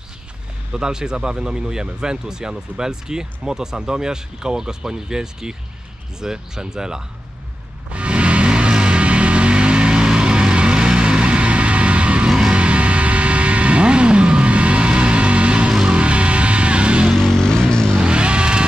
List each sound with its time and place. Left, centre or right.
0.7 s speech: centre
7.9 s music: right
12.3 s vehicle: right
15.9 s music: right
17.4 s vehicle: centre
18.0 s a sound: right